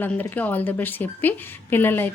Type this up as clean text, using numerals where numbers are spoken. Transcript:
అందరికీ all the best చెప్పి పిల్లలు.